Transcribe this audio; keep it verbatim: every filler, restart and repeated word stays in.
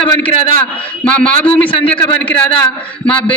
పనికిరాదా? మా మా భూమి సంధ్యక పనికిరాదా? మా.